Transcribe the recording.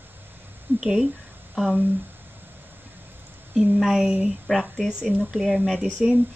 Okay, in my practice in nuclear medicine,